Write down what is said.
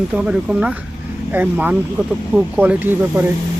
কিনতে হবে এরকম না, মানগত কোয়ালিটির ব্যাপারে।